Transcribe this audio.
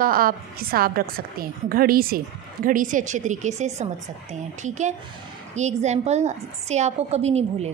आप हिसाब रख सकते हैं, घड़ी से अच्छे तरीके से समझ सकते हैं। ठीक है, ये एग्जाम्पल से आपको कभी नहीं भूलेगा।